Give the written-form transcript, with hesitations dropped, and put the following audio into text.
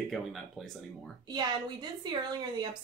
Going that place anymore. Yeah, and we did see earlier in the episode